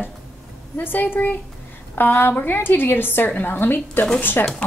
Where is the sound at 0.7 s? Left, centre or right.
Left.